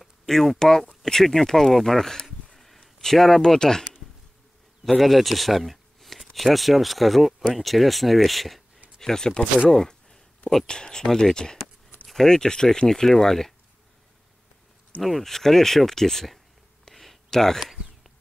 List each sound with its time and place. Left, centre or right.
0.0 s speech: centre
2.2 s a sound: centre
3.0 s speech: centre
3.4 s speech: centre
4.8 s speech: centre
9.0 s speech: centre
9.7 s a sound: centre
10.7 s speech: centre
15.0 s speech: centre
16.9 s a sound: centre